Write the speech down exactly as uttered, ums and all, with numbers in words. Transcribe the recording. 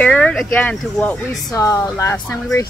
Compared again to what we saw last time we were